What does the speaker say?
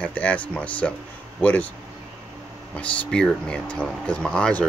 Have to ask myself, what is my spirit man telling me? Because my eyes are